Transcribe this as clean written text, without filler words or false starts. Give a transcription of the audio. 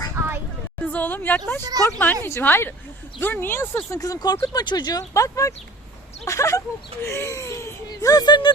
Ayrı. Oğlum yaklaş. Korkma anneciğim. Hayır. Dur, niye ısırsın kızım? Korkutma çocuğu. Bak bak. Ya sen ne